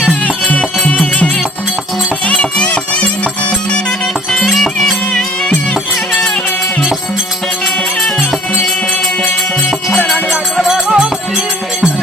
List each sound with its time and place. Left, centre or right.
0.4 s music: left
4.3 s music: centre
10.7 s music: centre